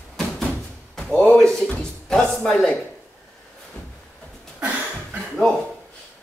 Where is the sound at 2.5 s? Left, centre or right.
Centre.